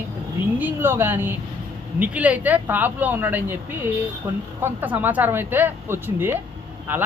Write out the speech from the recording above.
రింగింగ్లో కానీ నిఖిల్ అయితే టాప్లో ఉన్నాడని చెప్పి కొంత సమాచారం అయితే వచ్చింది. అలా.